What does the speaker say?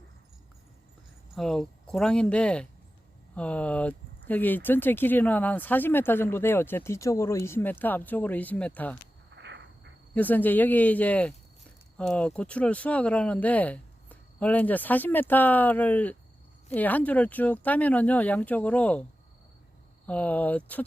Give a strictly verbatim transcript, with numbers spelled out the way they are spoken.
어, 고랑인데, 어, 여기 전체 길이는 한 사십 미터 정도 돼요. 제 뒤쪽으로 이십 미터, 앞쪽으로 이십 미터. 그래서 이제 여기 이제, 어, 고추를 수확을 하는데, 원래 이제 사십 미터를 한 줄을 쭉 따면은요, 양쪽으로, 어, 초,